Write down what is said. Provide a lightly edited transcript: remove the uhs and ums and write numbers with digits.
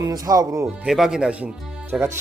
사업으로 대박이 나신 제가.